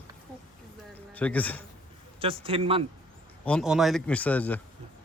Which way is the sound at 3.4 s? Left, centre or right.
Centre.